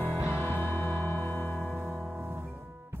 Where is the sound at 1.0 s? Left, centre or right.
Left.